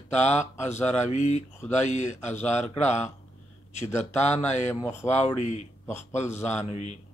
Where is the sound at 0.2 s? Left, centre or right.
Left.